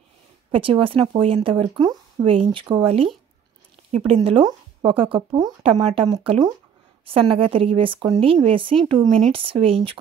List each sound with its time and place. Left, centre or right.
0.5 s speech: right